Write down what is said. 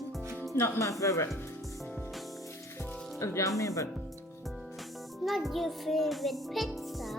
Not my favorite. It's yummy, but Not your favorite pizza.